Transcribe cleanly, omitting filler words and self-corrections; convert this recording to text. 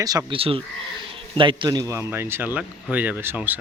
সব কিছুর দায়িত্ব নিব আমরা ইনশাল্লাহ, হয়ে যাবে, সমস্যা।